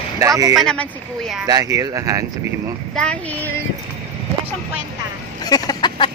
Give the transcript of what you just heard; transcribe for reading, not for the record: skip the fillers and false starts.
Gwapo pa naman si Kuya. Dahil, ahan, sabihin mo. Dahil wala siyang kwenta.